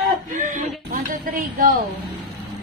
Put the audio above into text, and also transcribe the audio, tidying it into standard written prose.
1, 2, 3, go.